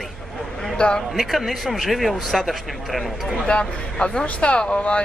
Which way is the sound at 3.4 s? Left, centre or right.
Left.